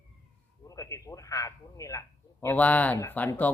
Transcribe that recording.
ศูนย์ก็สิ050นี่ล่ะ เพราะว่าฝันต่อ